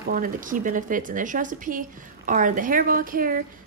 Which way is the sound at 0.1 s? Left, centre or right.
Right.